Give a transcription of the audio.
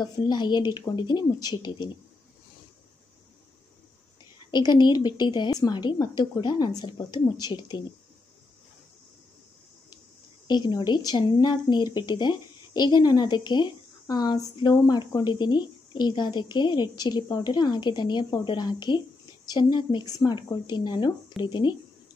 Full ಹೈಯಲ್ಲಿ ಇಟ್ಕೊಂಡಿದ್ದೀನಿ, ಮುಚ್ಚಿಟ್ಟಿದ್ದೀನಿ. ಈಗ ನೀರು ಬಿಟ್ಟಿದೆ, ಮಾಡಿ ಮತ್ತು ಕೂಡ ನಾನು ಸ್ವಲ್ಪ ಹೊತ್ತು ಮುಚ್ಚಿಡ್ತೀನಿ. ಈಗ ನೋಡಿ ಚೆನ್ನಾಗಿ ನೀರು ಬಿಟ್ಟಿದೆ. ಈಗ ನಾನು ಅದಕ್ಕೆ ಸ್ಲೋ ಮಾಡ್ಕೊಂಡಿದ್ದೀನಿ. ಈಗ ಅದಕ್ಕೆ red chilli powder ಹಾಗೆ ಧನಿಯಾ ಪೌಡರ್ ಹಾಕಿ ಚೆನ್ನಾಗಿ ಮಿಕ್ಸ್ ಮಾಡ್ಕೊಳ್ತೀನಿ ನಾನು. ನೋಡಿದ್ದೀನಿ.